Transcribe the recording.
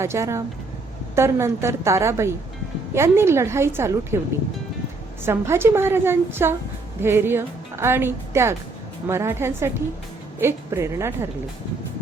राजाराम तर नंतर ताराबाई यांनी लढाई चालू ठेवली. संभाजी महाराजांचा धैर्य आणि त्याग मराठ्यांसाठी एक प्रेरणा ठरली.